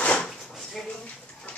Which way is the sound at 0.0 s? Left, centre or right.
Left.